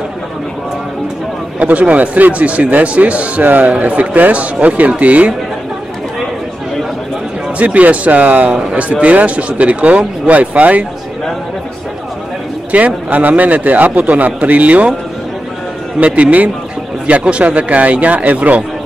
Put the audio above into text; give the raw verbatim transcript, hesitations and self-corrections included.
Όπως είπαμε, θρι τζι συνδέσεις, ε, εφικτές, όχι ελ τι ι, τζι πι ες, ε, αισθητήρα στο εσωτερικό, Wi-Fi και αναμένεται από τον Απρίλιο με τιμή διακόσια δεκαεννιά ευρώ.